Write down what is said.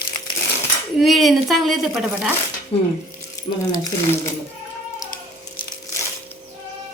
वेळेनं चांगलं येते पटापटा. मला नाही सुरीनं जमत.